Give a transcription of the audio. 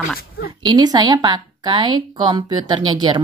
Ini saya pakai komputernya Jerman.